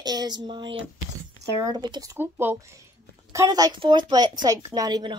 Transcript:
Is my third week of school. Well, kind of like fourth, but it's like not even a